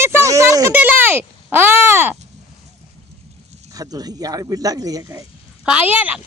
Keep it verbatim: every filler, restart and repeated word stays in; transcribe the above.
संसार दिलाय हा. का तुला याड बीड लागली का काय? काय याला?